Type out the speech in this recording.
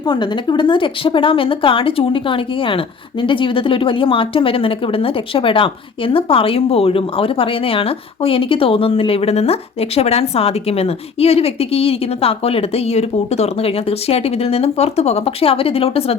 ഉണ്ട്. നിനക്ക് ഇവിടുന്ന് രക്ഷപ്പെടാം എന്ന് കാർഡ് ചൂണ്ടിക്കാണിക്കുകയാണ്. നിന്റെ ജീവിതത്തിൽ ഒരു വലിയ മാറ്റം വരും, നിനക്ക് ഇവിടുന്ന് രക്ഷപ്പെടാം എന്ന് പറയുമ്പോഴും അവർ പറയുന്നതാണ്, ഓ എനിക്ക് തോന്നുന്നില്ല ഇവിടെ നിന്ന് രക്ഷപ്പെടാൻ സാധിക്കുമെന്ന്. ഈ ഒരു വ്യക്തിക്ക് ഈ ഇരിക്കുന്ന താക്കോലെടുത്ത് ഈ ഒരു പൂട്ട് തുറന്നു കഴിഞ്ഞാൽ തീർച്ചയായിട്ടും ഇതിൽ നിന്നും പുറത്തു പോകാം. പക്ഷേ അവരിതിലോട്ട്